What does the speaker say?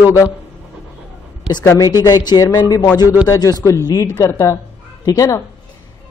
होगा। इस कमेटी का एक चेयरमैन भी मौजूद होता है जो इसको लीड करता है, ठीक है ना।